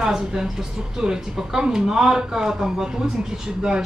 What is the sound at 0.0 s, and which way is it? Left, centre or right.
A man's voice, centre.